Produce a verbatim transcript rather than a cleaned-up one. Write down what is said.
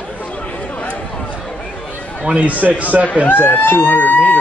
twenty-six seconds at two hundred meters.